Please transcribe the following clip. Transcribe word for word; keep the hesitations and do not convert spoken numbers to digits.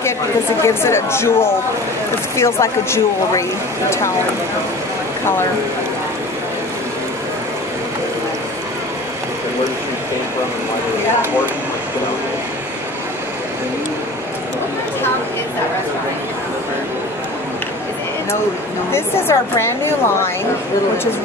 It because it gives it a jewel. It feels like a jewelry tone color. And where the shoes came from and why they were important. No, no. This is our brand new line, which is